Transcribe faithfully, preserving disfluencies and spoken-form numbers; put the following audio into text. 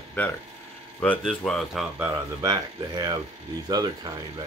Better. But this is what I was talking about on the back. They have these other kind back.